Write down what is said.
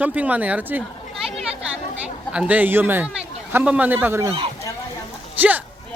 점핑만 해, 알았지? 다이빙 할 줄 아는데. 안 돼, 위험해. 한 번만요. 한 번만 해봐, 그러면. 자!